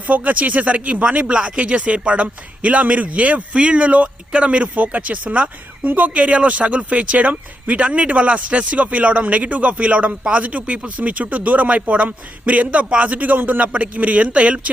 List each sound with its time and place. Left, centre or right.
0.1 s speech: right